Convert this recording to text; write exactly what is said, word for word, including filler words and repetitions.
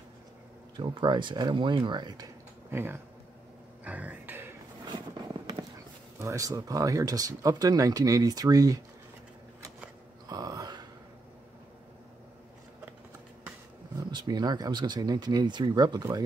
Joe Price, Adam Wainwright. Hang on. All right. Last little pile here, Justin Upton, nineteen eighty-three. Uh, that must be an arc. I was gonna say nineteen eighty-three replica, but I